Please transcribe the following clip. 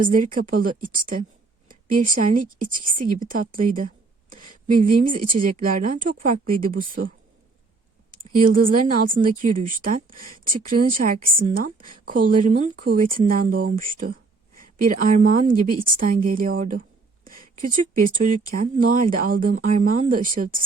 Gözleri kapalı içti. Bir şenlik içkisi gibi tatlıydı. Bildiğimiz içeceklerden çok farklıydı bu su. Yıldızların altındaki yürüyüşten, çıkrığın şarkısından, kollarımın kuvvetinden doğmuştu. Bir armağan gibi içten geliyordu. Küçük bir çocukken Noel'de aldığım armağan da ışıltısı.